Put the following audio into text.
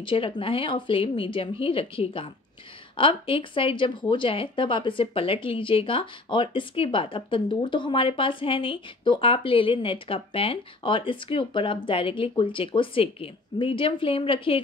नीचे रखना है और फ्लेम मीडियम ही रखिएगा। अब एक साइड जब हो जाए तब आप इसे पलट लीजिएगा। और इसके बाद अब तंदूर तो हमारे पास है नहीं, तो आप ले लें नेट का पैन और इसके ऊपर आप डायरेक्टली कुलचे को सेकें। मीडियम फ्लेम रखिएगा।